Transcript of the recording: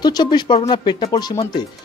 উত্তর 24 পরগনা পেট্রাপোল সীমান্তে।